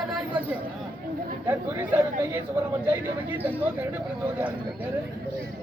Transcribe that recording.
தற்புருஷ வித்மகி சுவர்ணமஜை தேவகி தன்னோ கருட பிரச்சோதயாத். பேரு.